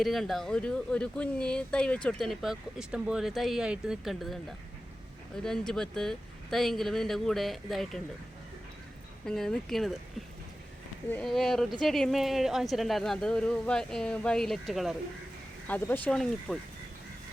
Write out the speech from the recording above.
കണ്ട ഒരു കുഞ്ഞ് തൈ വെച്ച് കൊടുത്താണ് ഇപ്പോൾ ഇഷ്ടംപോലെ തൈയായിട്ട് നിൽക്കേണ്ടത് കണ്ട. ഒരു 5-10 തൈയെങ്കിലും ഇതിന്റെ കൂടെ ഇതായിട്ടുണ്ട് അങ്ങനെ നിൽക്കണത്. വേറൊരു ചെടിയും വാങ്ങിച്ചിട്ടുണ്ടായിരുന്നു, അത് ഒരു വയലറ്റ് കളറ്, അത് പക്ഷെ ഉണങ്ങിപ്പോയി.